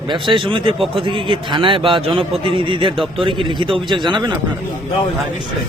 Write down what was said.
ব্যবসায়ী সমিতির পক্ষ থেকে কি থানায় বা জনপ্রতিনিধিদের দপ্তরে কি লিখিত অভিযোগ জানাবেন আপনারা? হ্যাঁ, নিশ্চয়ই।